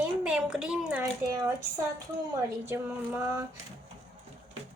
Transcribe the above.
Benim grim nerede ya? 2 saat onu mu arayacağım ama.